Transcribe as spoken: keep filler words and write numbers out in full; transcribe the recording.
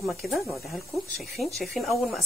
كده نوريها لكم. شايفين شايفين أول ما.